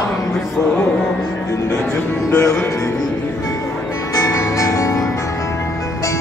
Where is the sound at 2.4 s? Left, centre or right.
Left.